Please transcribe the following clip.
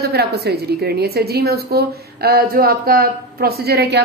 तो फिर आपको सर्जरी करनी है। सर्जरी में उसको जो आपका प्रोसीजर है क्या।